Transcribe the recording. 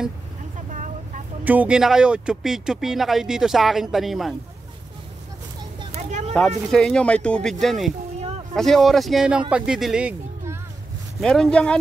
Ang sabaw, tapon. Tsugi na kayo, chupi-chupi na kayo dito sa aking taniman. Lagyan mo Sabi ko sa inyo, may tubig dyan eh. Tuyo. Kasi oras ngayon ng pagdidilig. Meron diyang.